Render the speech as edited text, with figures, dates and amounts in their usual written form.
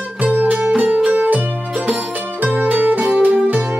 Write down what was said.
(no speech)